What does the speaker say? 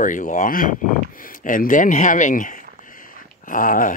Law, and then having